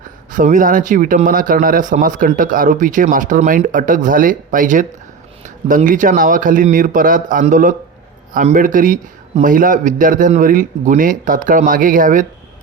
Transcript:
संविधानाची विटंबना करणाऱ्या समाजकंटक आरोपीचे मास्टरमाइंड अटक झाले पाहिजेत. दंगलीच्या नावाखाली निरपराध आंदोलक, आंबेडकरी महिला, विद्यार्थ्यांवरील गुन्हे तात्काळ मागे घ्यावेत.